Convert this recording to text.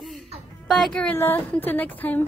Bye, gorilla. Until next time.